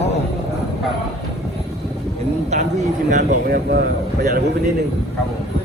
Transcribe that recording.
ครับ เห็นตามที่ทีมงานบอกไหมครับว่าประหยัดอาวุธไปนิดนึง ครับผม